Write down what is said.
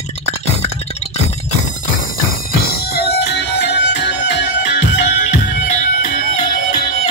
(no speech)